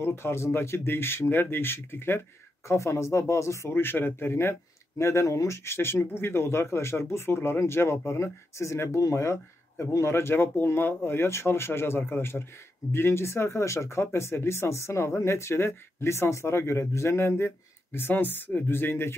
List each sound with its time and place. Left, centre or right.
0.0 s speech: left